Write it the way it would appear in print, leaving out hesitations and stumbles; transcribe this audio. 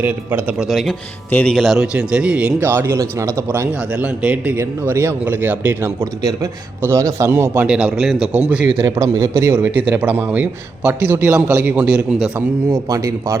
திரைப்படத்தை பொறுத்த வரைக்கும் தேதிகள் அறிவிச்சும் சரி, எங்கே ஆடியோ லான்ச் நடத்த போகிறாங்க, அதெல்லாம் டேட்டு என்ன வரையாக உங்களுக்கு அப்டேட் நான் கொடுத்துக்கிட்டே இருப்பேன். பொதுவாக சண்முக பாண்டியன் அவர்களே இந்த கொம்பு சீவி திரைப்படம் மிகப்பெரிய ஒரு வெற்றி திரைப்படமாகவும் பட்டி தொட்டியெல்லாம் கலக்கி கொண்டு இருக்கும் இந்த சண்முக பாண்டியன் பாடல்.